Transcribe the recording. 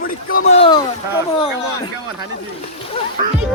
Come on, come on. Come on, Honey Singh.